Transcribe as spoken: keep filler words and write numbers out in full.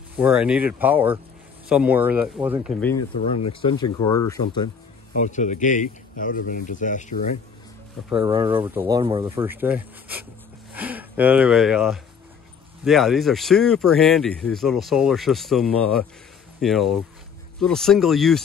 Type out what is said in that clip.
Where I needed power somewhere that wasn't convenient to run an extension cord or something out to the gate. That would have been a disaster, right? I'd probably run it over to the lawnmower the first day. Anyway, uh, yeah, these are super handy. These little solar system, uh, you know, little single-use.